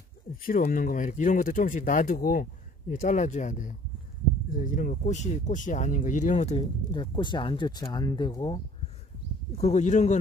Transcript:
필요 없는 것만 이렇게 이런 것도 조금씩 놔두고 잘라줘야 돼요. 그래서 이런 거 꽃이 아닌 거, 이런 것도 이제 꽃이 안 좋지, 안 되고, 그리고 이런 건.